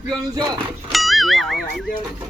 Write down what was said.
રૂપિયાનું છે. જે આવે આવી જાય.